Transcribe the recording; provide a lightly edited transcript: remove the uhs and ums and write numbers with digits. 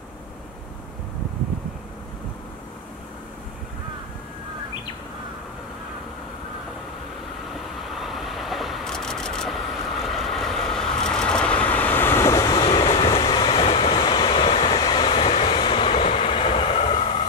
(no speech)